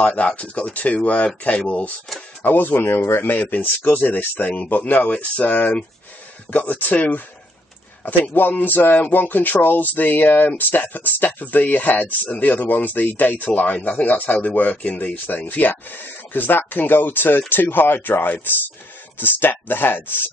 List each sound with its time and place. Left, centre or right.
0.0 s speech: left
2.4 s speech: left